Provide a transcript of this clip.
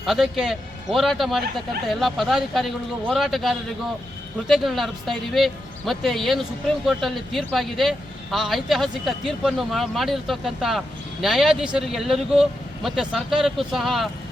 ಅದಕ್ಕೆ ಹೋರಾಟ ಮಾಡಿರ್ತಕ್ಕಂಥ ಎಲ್ಲ ಪದಾಧಿಕಾರಿಗಳಿಗೂ, ಹೋರಾಟಗಾರರಿಗೂ ಕೃತಜ್ಞತೆ ಅರ್ಪಿಸ್ತಾ ಇದ್ದೀವಿ. ಮತ್ತು ಏನು ಸುಪ್ರೀಂ ಕೋರ್ಟಲ್ಲಿ ತೀರ್ಪಾಗಿದೆ, ಆ ಐತಿಹಾಸಿಕ ತೀರ್ಪನ್ನು ಮಾಡಿರ್ತಕ್ಕಂಥ ನ್ಯಾಯಾಧೀಶರಿಗೆ ಎಲ್ಲರಿಗೂ ಮತ್ತು ಸರ್ಕಾರಕ್ಕೂ ಸಹ.